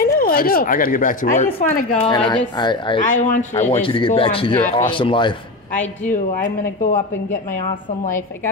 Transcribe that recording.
I know. I got to get back to work. I just want to go. And I want you to get back to your awesome life. I do. I'm going to go up and get my awesome life. I got.